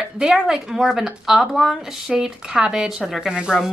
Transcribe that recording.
They are like more of an oblong shaped cabbage, so they're gonna grow